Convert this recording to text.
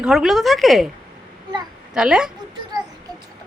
ঘরগুলো তো থাকে? না। তাহলে?